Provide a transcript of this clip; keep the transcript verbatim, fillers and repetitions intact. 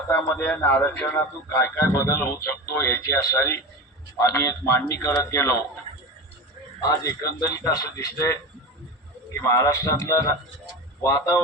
भारतामध्ये आणि आरक्षणातून काय काय बदल होऊ शकतो याची असणारी आम्ही एक मांडणी करत गेलो. आज एकंदरीत असं दिसतंय की महाराष्ट्रातलं वातावरण.